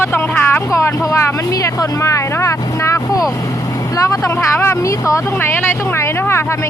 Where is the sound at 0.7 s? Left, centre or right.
Left.